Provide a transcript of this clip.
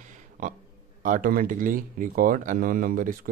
Automatically record unknown number इसको।